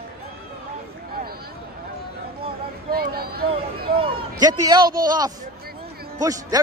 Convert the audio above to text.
Get the elbow off. Push. There.